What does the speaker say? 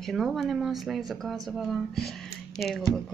Рафіноване масло я заказувала. Я його